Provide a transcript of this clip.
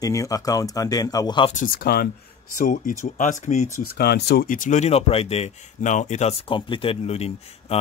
A new account, and then I will have to scan. So it will ask me to scan. So it's loading up right there. Now it has completed loading.